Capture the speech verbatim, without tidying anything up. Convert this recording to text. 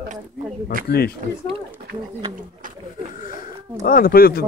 Отлично. Ладно, пойдет.